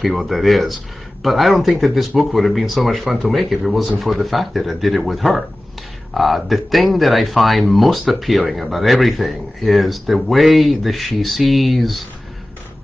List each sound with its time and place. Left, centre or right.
0.0 s speech: centre